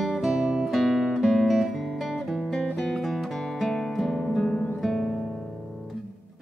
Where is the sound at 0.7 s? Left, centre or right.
Centre.